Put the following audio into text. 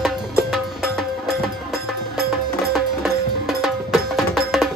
(no speech)